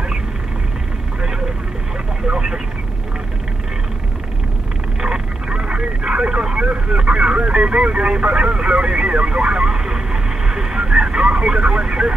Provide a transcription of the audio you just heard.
Tu m'as fait 59 plus 20 dB au dernier passage, là, Olivier. Donc ça marche. Dans 99.